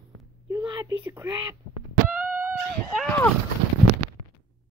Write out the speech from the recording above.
You lying piece of crap! Ah!